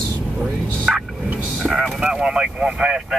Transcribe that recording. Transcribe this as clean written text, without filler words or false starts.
Brace, brace. All right, we might want to make one pass down.